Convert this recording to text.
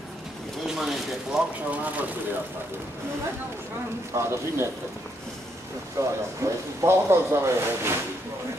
Ich will mal in der Flak schauen, was du der Ah, das ist nicht. Ja, das ist Balkan.